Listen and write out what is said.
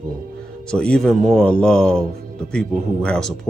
So even more love the people who have supported.